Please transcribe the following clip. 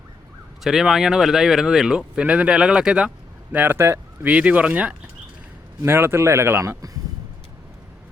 ചെറിയ മാങ്ങയാണ്, വലുതായി വരുന്നതേ ഉള്ളൂ. പിന്നെ ഇതിന്റെ ഇലകളൊക്കെ ഇതാ നേരത്തെ വീതി കുറഞ്ഞ നീളത്തിലുള്ള ഇലകളാണ്.